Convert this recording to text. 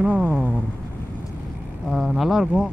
நல்லாயிருக்கும்.